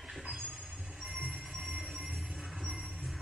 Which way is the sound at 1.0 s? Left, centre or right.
Right.